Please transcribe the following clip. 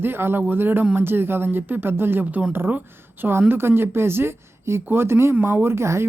అలా వదిలేయడం మంచిది కాదని చెప్పి పెద్దలు చెబుతూ ఉంటారు. సో అందుకని చెప్పేసి ఈ కోతిని మా ఊరికి హైవే.